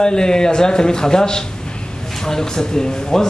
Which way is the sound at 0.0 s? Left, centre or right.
Centre.